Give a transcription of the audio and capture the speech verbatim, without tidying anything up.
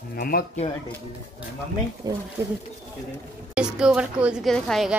नमक क्यों है मम्मी? इसके ऊपर कूद के दिखाएगा।